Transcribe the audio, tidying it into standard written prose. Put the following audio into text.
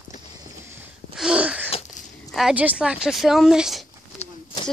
I just like to film this.